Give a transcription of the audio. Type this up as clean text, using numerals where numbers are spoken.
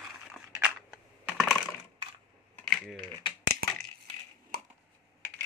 Yeah.